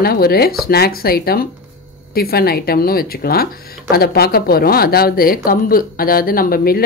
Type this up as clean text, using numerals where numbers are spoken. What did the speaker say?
ஒரு snacks item, tiffin ஐட்டம்னு வச்சுக்கலாம். அதை பார்க்க போகிறோம். அதாவது கம்பு, அதாவது நம்ம மில்ல.